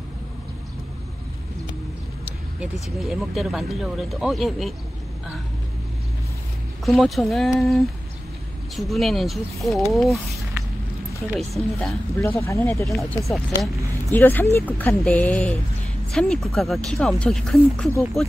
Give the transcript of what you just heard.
얘도 지금 얘 목대로 만들려고 그랬는데, 얘 왜, 아. 금어초는 죽은 애는 죽고 그러고 있습니다. 물러서 가는 애들은 어쩔 수 없어요. 이거 삼립국화인데 삼립국화가 키가 엄청 크고 꽃.